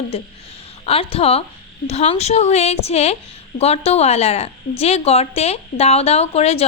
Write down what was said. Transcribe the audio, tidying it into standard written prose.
অর্থ ধ্বংস হয়েছে গর্তওয়ালারা, যে গর্তে দাও দাও করে।